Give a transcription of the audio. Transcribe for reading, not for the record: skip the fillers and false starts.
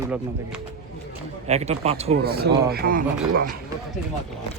লগ্ন থেকে একটা পাথর। সুবহানাল্লাহ।